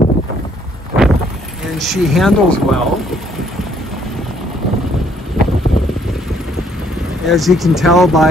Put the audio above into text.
And she handles well. As you can tell by